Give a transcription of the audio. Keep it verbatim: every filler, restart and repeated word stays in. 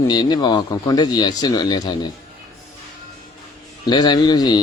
နှစ်နှစ်ပေါင်ခွန်ခွန်တက်ကြီးကရှစ်လို့အလဲထိုင်တယ်လဲထိုင်ပြီးလို့ရှိရင်။